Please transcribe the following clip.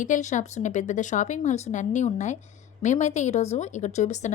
Retail shops ఉన్నాయి, పెద్ద పెద్ద షాపింగ్ మాల్స్ ఉన్నాయి, అన్నీ ఉన్నాయి. మేమైతే ఈరోజు ఇక్కడ చూపిస్తున్న.